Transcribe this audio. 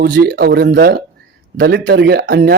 ಅವರಿಂದ ದಲಿತರಿಗೆ ಅನ್ಯಾಯ.